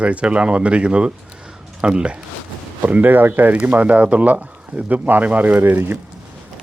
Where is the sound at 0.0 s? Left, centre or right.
Right.